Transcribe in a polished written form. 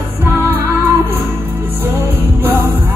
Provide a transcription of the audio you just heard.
Time to change your mind.